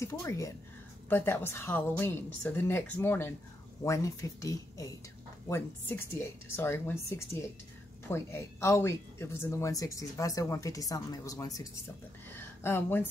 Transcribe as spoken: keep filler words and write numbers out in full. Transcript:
Again. But that was Halloween. So the next morning, one fifty-eight, one sixty-eight, sorry, one sixty-eight point eight. All week it was in the one sixties. If I said one fifty something, it was one sixty something. Um, one.